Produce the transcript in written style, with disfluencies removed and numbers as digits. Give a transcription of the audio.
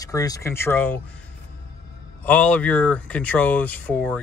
Cruise control, all of your controls for